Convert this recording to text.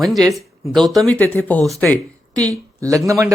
म्हणजेच गौतमी तेथे पोहोचते. ती लग्नमंडप.